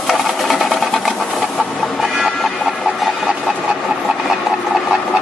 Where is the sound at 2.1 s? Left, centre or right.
Centre.